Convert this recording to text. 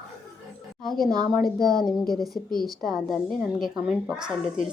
ಹಾಗೆ ನಾ ಮಾಡಿದ್ದ ನಿಮಗೆ ರೆಸಿಪಿ ಇಷ್ಟ ಆದಲ್ಲಿ ನನಗೆ ಕಮೆಂಟ್ ಬಾಕ್ಸಲ್ಲಿ ತಿಳಿಸಿ.